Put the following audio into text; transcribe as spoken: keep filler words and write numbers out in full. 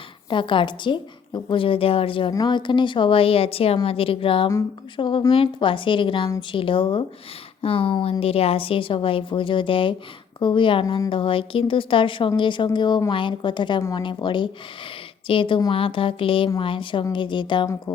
টা কাটছে পুজো দেওয়ার জন্য। এখানে সবাই আছে, আমাদের গ্রাম সমেত পাশের গ্রাম ছিল। মন্দিরে আসে সবাই, পুজো দেয়, খুবই আনন্দ হয়। কিন্তু তার সঙ্গে সঙ্গেও মায়ের কথাটা মনে পড়ে, যেহেতু মা থাকলে মায়ের সঙ্গে যেতাম। খুব।